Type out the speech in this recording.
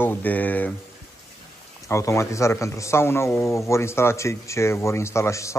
De automatizare pentru saună, o vor instala cei ce vor instala și sauna.